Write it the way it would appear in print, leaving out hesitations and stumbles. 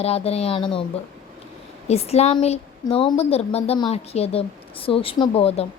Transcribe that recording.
ആരാധനയാണ് നോമ്പ്. ഇസ്ലാമിൽ നോമ്പ് നിർബന്ധമാക്കിയത് സൂക്ഷ്മബോധം.